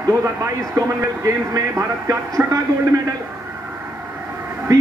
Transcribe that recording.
2022 Commonwealth games में भारत का छठा गोल्ड मेडल।